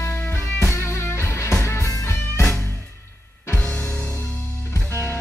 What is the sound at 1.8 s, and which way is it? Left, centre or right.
Music, left.